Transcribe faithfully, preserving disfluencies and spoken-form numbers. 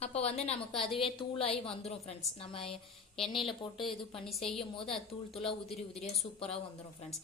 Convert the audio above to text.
அப்போ வந்து நமக்கு அதுவே தூளாகி வந்துடும் ஃப்ரெண்ட்ஸ். நம்ம எண்ணெயில் போட்டு இது பண்ணி செய்யும் போது அது தூள் தூளாக உதிரி உதிரியாக சூப்பராக வந்துடும் ஃப்ரெண்ட்ஸ்.